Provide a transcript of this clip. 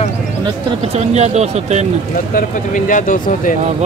6955203। 6955203।